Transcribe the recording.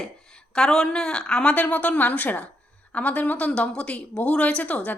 কারণ আমাদের মতন মানুষেরা, আমাদের মতন দম্পতি বহু রয়েছে তো, যাদের।